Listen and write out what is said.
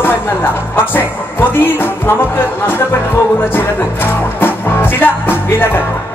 എന്നല്ല, പക്ഷേ കൊതിയിൽ നമുക്ക് നഷ്ടപ്പെട്ടു പോകുന്ന ചിലത്, ചില വിലകൾ.